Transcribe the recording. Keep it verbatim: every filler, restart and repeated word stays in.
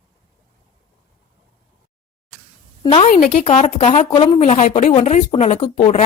நான் இன்னைக்கு காரத்துக்காக குழம்பு மிளகாய் பொடி ஒன்றரை ஸ்பூன் அளவுக்கு போடுறேன்.